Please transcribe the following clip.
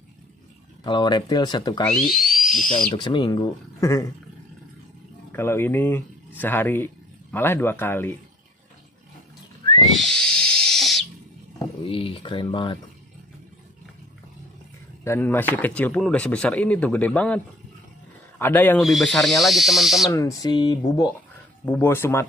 Kalau reptil satu kali bisa untuk seminggu. Kalau ini sehari malah dua kali. Wih, keren banget. Dan masih kecil pun udah sebesar ini tuh, gede banget. Ada yang lebih besarnya lagi teman-teman, si Bubo. Bubo Sumatera.